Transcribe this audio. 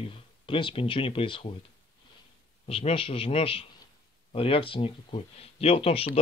В принципе, ничего не происходит. Жмешь, жмешь, а реакции никакой. Дело в том, что